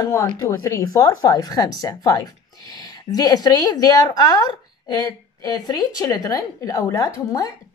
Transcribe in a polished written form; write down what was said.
1 2 3 4 5، 5، 5. The three، there are three children، الأولاد هم.